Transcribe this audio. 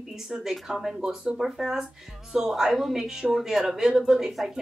Pieces, they come and go super fast, so I will make sure they are available. If I can.